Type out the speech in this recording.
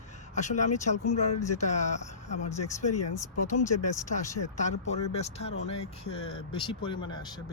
আসলে আমি চালকুমড়ার যেটা আমার যে এক্সপেরিয়েন্স, প্রথম যে ব্যাচটা আসে তারপরের ব্যাচটা আর অনেক বেশি পরিমাণে আসে।